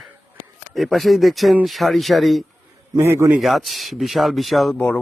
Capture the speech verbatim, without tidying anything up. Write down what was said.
এ পাশেই দেখছেন সারি সারি মেহগনি গাছ, বিশাল বিশাল বড়।